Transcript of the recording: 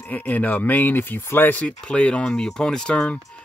In main, if you flash it, play it on the opponent's turn.